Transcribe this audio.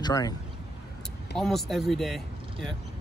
Train? Almost every day, yeah.